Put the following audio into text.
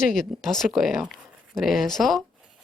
다 쓸 거예요. 그래서.